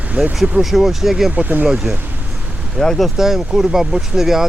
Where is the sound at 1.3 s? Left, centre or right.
Right.